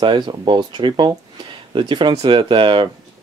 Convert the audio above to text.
Size, both triple. The difference is that